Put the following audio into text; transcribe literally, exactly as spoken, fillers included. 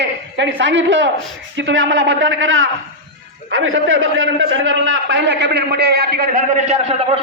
त्यांनी सांगितलं की तुम्ही आम्हाला मतदान करा, आम्ही सत्तेवर बसल्यानंतर धनगरांना पहिल्या कॅबिनेटमध्ये या ठिकाणी धनगराच्या आरक्षणाचा प्रश्न.